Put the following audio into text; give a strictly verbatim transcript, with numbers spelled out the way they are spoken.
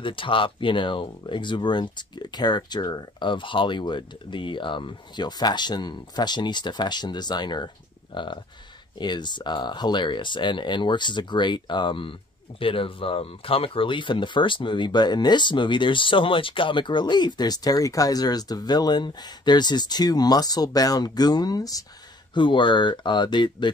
The top, you know, exuberant character of Hollywood, the um, you know, fashion fashionista, fashion designer, uh, is uh, hilarious and, and works as a great um, bit of um, comic relief in the first movie. But in this movie, there's so much comic relief. There's Terry Kiser as the villain. There's his two muscle-bound goons who are uh, the, the